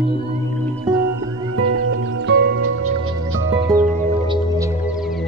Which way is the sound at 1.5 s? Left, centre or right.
Right.